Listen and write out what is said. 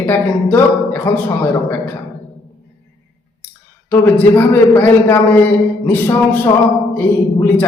এটা কিন্তু এখন সময়ের অপেক্ষা। তবে যেভাবে পহেলগামে নৃশংস এই গুলি।